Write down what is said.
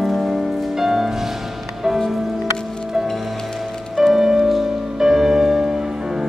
(no speech)